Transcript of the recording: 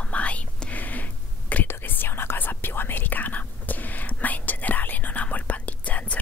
Mai. Credo che sia una cosa più americana, ma in generale non amo il pan di zenzero.